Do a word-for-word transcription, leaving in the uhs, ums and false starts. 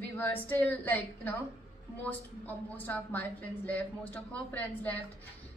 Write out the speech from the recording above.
We were still like, you know, most most of my friends left, most of her friends left.